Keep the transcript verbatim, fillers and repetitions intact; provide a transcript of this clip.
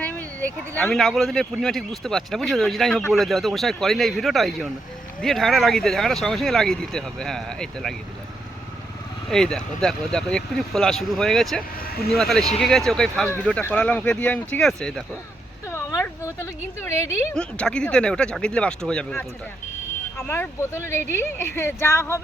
আমি রেখে দিলাম। আমি না বলে দিলে পূর্ণিমা ঠিক বুঝতে পারছি না, বুঝছো? ওই জন্য আমি বলে দেওয়া তো ওর সময় করি না এই ভিডিওটা, এই জন্য। দিয়ে ঢাকনা লাগিয়ে দিতে, ঢাকনাটা সঙ্গে সঙ্গে লাগিয়ে দিতে হবে। হ্যাঁ, এই তো লাগিয়ে দিলাম। এই দেখো দেখো দেখো, এক্ষুনি খোলা শুরু হয়ে গেছে। পূর্ণিমা তাহলে শিখে গেছে, ওকে ফার্স্ট ভিডিওটা করালাম ওকে দিয়ে আমি, ঠিক আছে? এই দেখো। তো আমার বোতল কিন্তু রেডি। ঝাঁকি দিতে নেই, ওটা ঝাঁকি দিলে বাস্ট হয়ে যাবে বোতলটা। আমার বোতল রেডি, যা হবে।